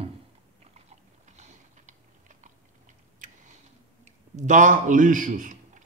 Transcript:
Delicious.